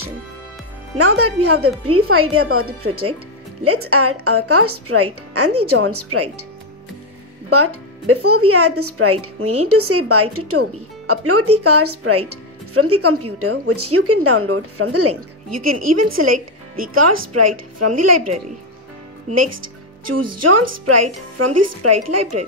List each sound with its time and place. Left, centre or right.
1.2 s speech: right
7.4 s speech: right
16.3 s speech: right
16.9 s speech: right